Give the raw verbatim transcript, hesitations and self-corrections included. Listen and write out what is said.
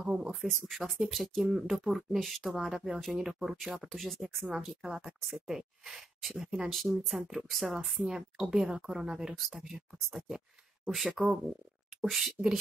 Home office už vlastně předtím, doporu- než to vláda vyloženě doporučila, protože, jak jsem vám říkala, tak v City, ve finančním centru už se vlastně objevil koronavirus, takže v podstatě už jako, už když